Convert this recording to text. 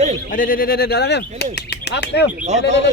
เดี๋ยวเดี๋ยวเดี๋ยวเดี๋ยวเร็ว ครับเร็ว